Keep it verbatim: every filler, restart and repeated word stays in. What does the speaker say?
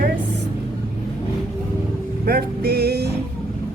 First birthday.